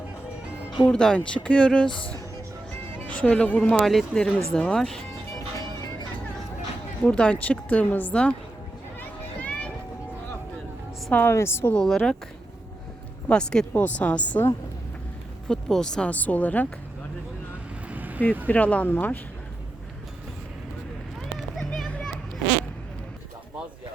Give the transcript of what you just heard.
Buradan çıkıyoruz. Şöyle vurma aletlerimiz de var. Buradan çıktığımızda sağ ve sol olarak basketbol sahası, futbol sahası olarak büyük bir alan var.